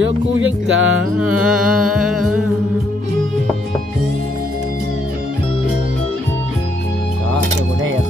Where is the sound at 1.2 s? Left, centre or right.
Centre.